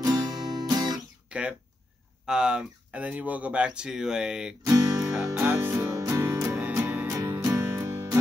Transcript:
Okay. And then you will go back to a I'm still breathing.